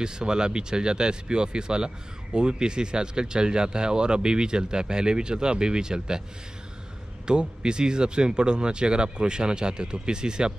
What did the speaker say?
वाला भी चल जाता है, एसपी ऑफिस वाला वो भी पीसीसी आजकल चल जाता है और अभी भी चलता है, पहले भी चलता है अभी भी चलता है। तो पीसीसी सबसे इम्पोर्टेंट होना चाहिए अगर आप क्रोएशिया आना चाहते हो तो। पीसीसी आपको।